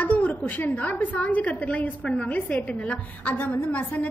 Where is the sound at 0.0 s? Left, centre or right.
Left.